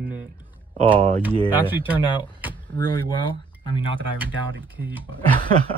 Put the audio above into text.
Oh, yeah. It actually turned out really well. I mean, not that I doubted Kate, but.